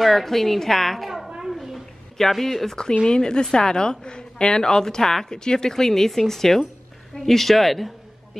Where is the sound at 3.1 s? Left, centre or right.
Left.